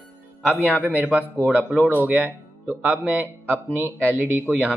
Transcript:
अब यहाँ पे मेरे पास कोड अपलोड हो गया है। तो अब मैं अपनी LED को यहाँ